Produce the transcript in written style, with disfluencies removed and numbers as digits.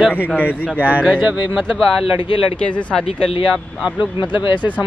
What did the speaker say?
कैसी प्यार है। गजब है, मतलब लड़के लड़के ऐसे शादी कर लिया आप लोग, मतलब ऐसे।